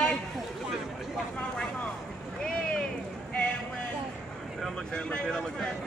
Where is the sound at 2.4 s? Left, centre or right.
Centre.